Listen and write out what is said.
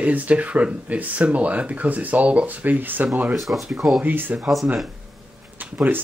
It is different. It's similar because it's all got to be similar. It's got to be cohesive, hasn't it? But it's